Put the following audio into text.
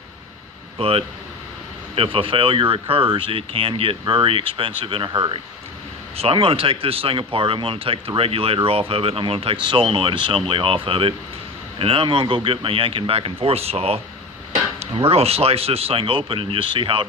But if a failure occurs, it can get very expensive in a hurry. So I'm going to take this thing apart. I'm going to take the regulator off of it. I'm going to take the solenoid assembly off of it. And then I'm going to go get my yanking back and forth saw. And we're going to slice this thing open and just see how